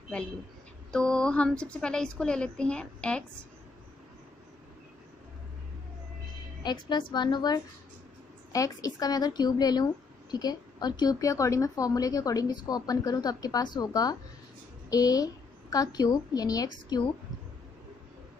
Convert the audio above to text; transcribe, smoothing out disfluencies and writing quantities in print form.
Value. तो हम सबसे पहले इसको ले लेते हैं x, x plus 1 over x, इसका मैं अगर क्यूब ले लूँ, ठीक है, और क्यूब के अकॉर्डिंग मैं फॉर्मूले के अकॉर्डिंग इसको ओपन करूँ तो आपके पास होगा ए का क्यूब यानी एक्स क्यूब।